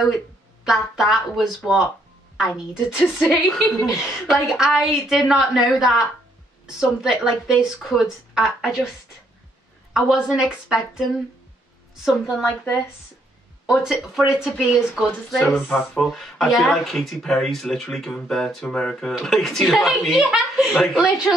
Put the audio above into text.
That that was what I needed to see. Like, I did not know that something like this could, I wasn't expecting something like this, or for it to be as good as this. So impactful. I feel like Katy Perry's literally giving birth to America. Like, do you know what I mean? Yeah, like, literally.